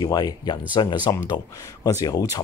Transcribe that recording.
慧、人生嘅深度。嗰時好沉。